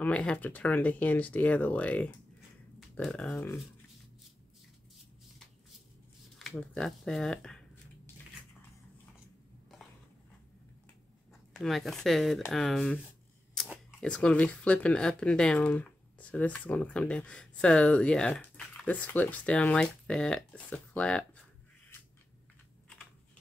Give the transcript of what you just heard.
I might have to turn the hinge the other way, but we've got that. And like I said, it's going to be flipping up and down. So this is going to come down. So yeah, this flips down like that. It's a flap.